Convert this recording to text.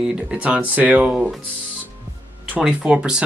It's on sale. It's 24%